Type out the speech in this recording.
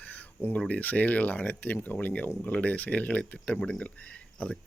உங்களுடைய செயல்கள் அனைத்தையும் கவனிங்க. உங்களுடைய செயல்களை திட்டமிடுங்கள். அது.